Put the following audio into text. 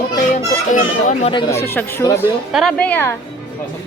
Ito yung kuan mo rin gusto siya shoes. Tara, Bea.